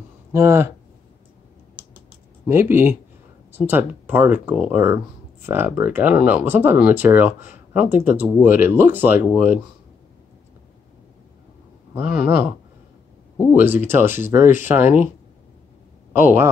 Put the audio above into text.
Maybe some type of particle or fabric. I don't know. Some type of material. I don't think that's wood. It looks like wood. I don't know. Ooh, as you can tell, she's very shiny. Oh, wow.